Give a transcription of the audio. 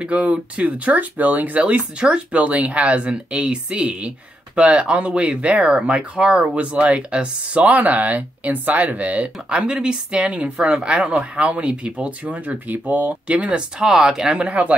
To go to the church building, because at least the church building has an AC. But on the way there, my car was like a sauna inside of it. I'm going to be standing in front of I don't know how many people, 200 people, giving this talk, and I'm going to have